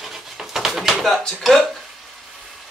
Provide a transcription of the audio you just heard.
So leave that to cook.